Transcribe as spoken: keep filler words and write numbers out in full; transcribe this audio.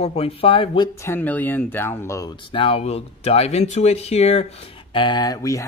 four point five with ten million downloads. Now we'll dive into it here, and we